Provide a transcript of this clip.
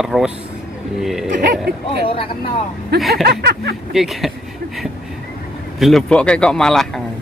Terus. Iya. Oh, ora kena. Iki dilebokke kok malah.